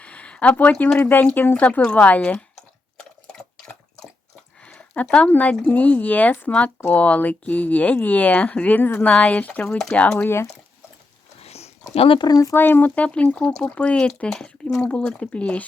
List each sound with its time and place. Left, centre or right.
0.0 s a sound: centre
0.7 s speech: centre
3.0 s a sound: centre
5.3 s speech: left
9.6 s speech: centre
9.9 s speech: left
10.2 s speech: left
12.2 s speech: left
12.5 s speech: left